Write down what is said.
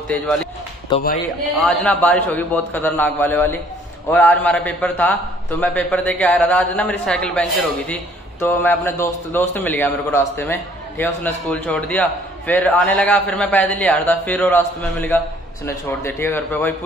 तेज वाली। तो भाई आज ना बारिश होगी बहुत खतरनाक वाले वाली, और आज हमारा पेपर था तो मैं पेपर दे के आ रहा था। आज ना मेरी साइकिल पंचर हो गई थी, तो मैं अपने दोस्त मिल गया मेरे को रास्ते में, ठीक है, उसने स्कूल छोड़ दिया। फिर आने लगा, फिर मैं पैदल ही आ रहा था, फिर वो रास्ते में मिल गया, उसने छोड़ दिया, ठीक है, घर पे। भाई।